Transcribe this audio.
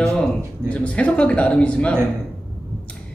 이제 뭐 해석하기 나름이지만 네네.